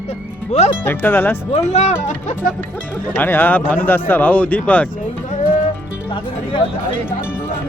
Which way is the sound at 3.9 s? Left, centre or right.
Left.